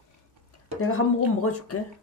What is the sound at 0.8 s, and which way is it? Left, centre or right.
Speech, left.